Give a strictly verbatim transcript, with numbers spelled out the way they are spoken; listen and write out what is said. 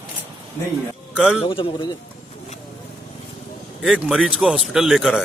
नहीं। कल एक मरीज को हॉस्पिटल लेकर आए।